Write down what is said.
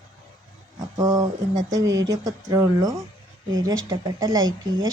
അപ്പോൾ ഇന്നത്തെ വീഡിയോ ഇപ്പോൾ ഇത്രയേ ഉള്ളൂ. വീഡിയോ ഇഷ്ടപ്പെട്ട ലൈക്ക് ചെയ്യുക.